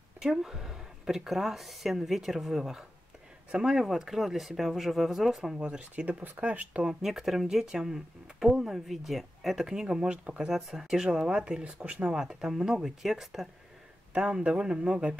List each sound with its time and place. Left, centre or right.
0.2 s speech: centre
5.6 s speech: right
6.8 s speech: centre
10.5 s speech: centre
11.6 s speech: right
12.2 s speech: centre
14.1 s speech: centre